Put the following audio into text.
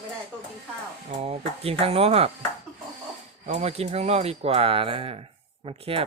ไม่ได้โต๊ะกินข้าว อ๋อไปกินข้างนอก เอามากินข้างนอกดีกว่านะฮะมันแคบ